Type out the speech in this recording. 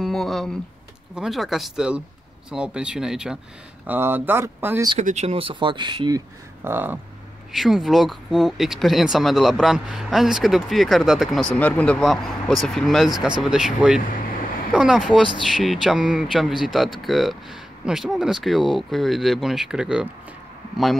Vom merge la castel, sunt la o pensiune aici, dar am zis că de ce nu să fac și un vlog cu experiența mea de la Bran. Am zis că de fiecare dată când o să merg undeva, o să filmez ca să vedeți și voi pe unde am fost și ce am vizitat, că, nu știu, mă gândesc că e o idee bună și cred că mai